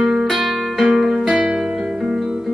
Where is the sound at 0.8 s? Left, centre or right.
Centre.